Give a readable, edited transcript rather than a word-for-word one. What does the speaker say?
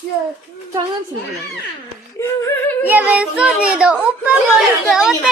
장난치는 거야. 야, 맨손이 너 오빠 머리.